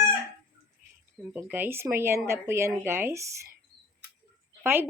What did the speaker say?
Yan po guys, merienda po yan guys. 5.